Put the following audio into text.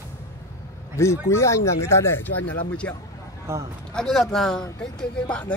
Vì quý anh là người ta để cho anh là 50 triệu. Anh nói thật là cái bạn đấy.